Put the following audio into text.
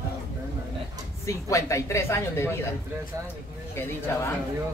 53 años de vida. 53 años. Qué dicha va.